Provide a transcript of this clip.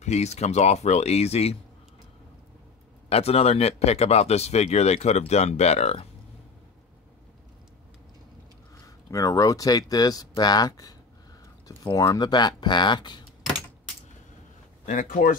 Piece comes off real easy. That's another nitpick about this figure they could have done better. I'm going to rotate this back to form the backpack. And of course,